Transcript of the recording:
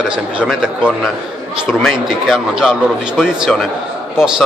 Semplicemente con strumenti che hanno già a loro disposizione possa.